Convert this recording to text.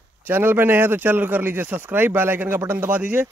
Channel पे नए हैं तो चैनल कर लीजिए subscribe, bell icon का बटन दबा दीजिए।